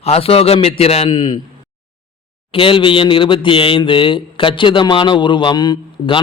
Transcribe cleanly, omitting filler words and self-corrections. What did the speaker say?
அசோகமித்திரன். கேள்வி எண் 25. கச்சிதமான உருவம், கன.